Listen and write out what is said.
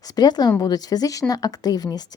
Сприятливими будуть фізична активність,